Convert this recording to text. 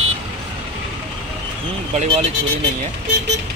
बड़े वाले छोले नहीं है।